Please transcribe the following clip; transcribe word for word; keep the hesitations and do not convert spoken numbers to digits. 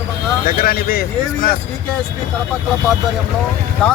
దగ్గర నివి. AVS VKSP Kadapa club ఆధ్వర్యంలో.